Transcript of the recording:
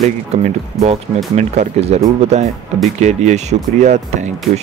लगी comment box में comment करके ज़रूर बताएं। अभी के लिए शुक्रिया, thank you.